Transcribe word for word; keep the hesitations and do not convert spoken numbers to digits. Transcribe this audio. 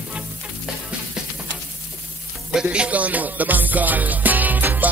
But here come the man called.